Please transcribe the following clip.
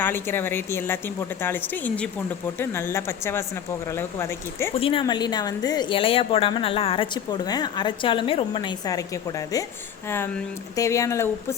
தாளிக்கிற variety எல்லாத்தையும் போட்டு தாளிச்சிட்டு இஞ்சி பூண்டு போட்டு நல்லா பச்சை வாசனை போகிற அளவுக்கு வதக்கிட்டு, புதினா மல்லி நான் வந்து இலையாக போடாமல் நல்லா அரைச்சி போடுவேன். அரைச்சாலுமே ரொம்ப நைஸாக அரைக்கக்கூடாது. தேவையான அளவு உப்பு.